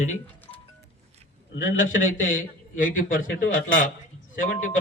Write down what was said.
2 లక్షలు అయితే 80%, అట్లా 70.